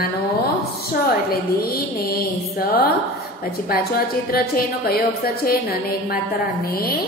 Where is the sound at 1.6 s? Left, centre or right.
Left.